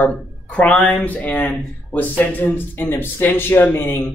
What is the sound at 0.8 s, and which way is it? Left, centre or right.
Speech, left.